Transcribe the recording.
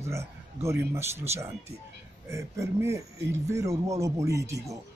Tra Gori e Mastrosanti. Per me il vero ruolo politico